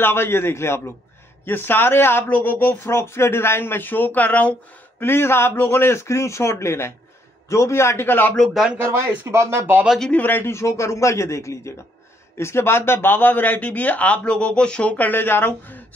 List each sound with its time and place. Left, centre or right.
0.0 s speech: left
5.0 s speech: left
8.7 s speech: right
9.2 s speech: right
10.1 s speech: left
10.5 s speech: left